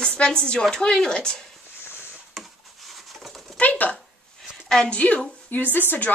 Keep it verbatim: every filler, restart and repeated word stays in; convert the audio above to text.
Dispenses your toilet paper. And you use this to dry.